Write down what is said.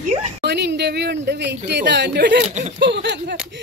ഓൻ ഇന്റർവ്യൂ ഉണ്ട്, വെയിറ്റ് ചെയ്ത് അവന്റെ കൂടെ.